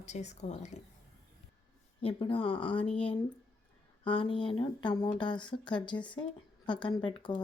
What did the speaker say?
చేసుకోవాలి. ఇప్పుడు onion, tomatoes cut చేసి పక్కన పెట్టుకోవాలి.